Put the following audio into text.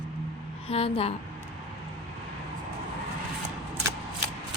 ห้าดาบ